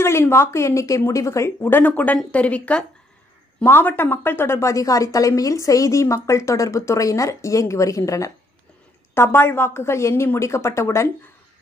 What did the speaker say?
தொகுதிகளின் வாக்கு எண்ணிக்கை முடிவுகள் உடனுக்குடன் தெரிவிக்க மாவட்ட மக்கள் தொடர்பு அதிகாரி தலைமையில் செய்தி மக்கள் தொடர்பு துறையினர் இயங்கி வருகின்றனர். தபால் வாக்குகள் எண்ணி முடிக்கப்பட்டவுடன்.